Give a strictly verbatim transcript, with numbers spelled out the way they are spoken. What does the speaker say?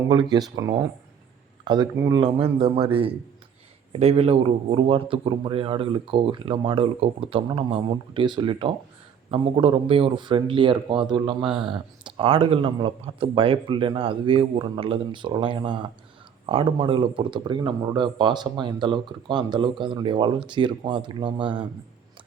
பொங்கலுக்கு யூஸ் பண்ணுவோம். அதுக்கும் இல்லாமல் இந்த மாதிரி இடைவேளை ஒரு ஒரு வாரத்துக்கு ஒரு முறை ஆடுகளுக்கோ இல்லை மாடுகளுக்கோ கொடுத்தோம்னா நம்ம முன்கூட்டியே சொல்லிட்டோம், நம்ம கூட ரொம்பவும் ஒரு ஃப்ரெண்ட்லியாக இருக்கும். அதுவும் இல்லாமல் ஆடுகள் நம்மளை பார்த்து பயப்படலைன்னா அதுவே ஒரு நல்லதுன்னு சொல்லலாம். ஏன்னா ஆடு மாடுகளை பொறுத்த வரைக்கும் நம்மளோட பாசமாக எந்த அளவுக்கு இருக்கோ அந்த அளவுக்கு அதனுடைய வளர்ச்சி இருக்கும். அதுவும் இல்லாமல்.